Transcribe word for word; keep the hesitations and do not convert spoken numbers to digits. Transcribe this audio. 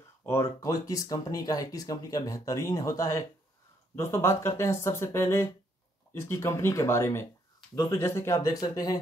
और कोई किस कंपनी का है, किस कंपनी का बेहतरीन होता है। दोस्तों बात करते हैं सबसे पहले इसकी कंपनी के बारे में। दोस्तों जैसे कि आप देख सकते हैं।